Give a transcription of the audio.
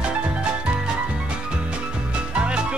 Now let's go.